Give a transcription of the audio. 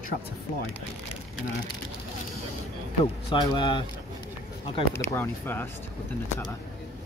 Trapped a fly. You know. Cool. So I'll go for the brownie first with the Nutella.